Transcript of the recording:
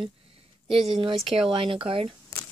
There's his North Carolina card.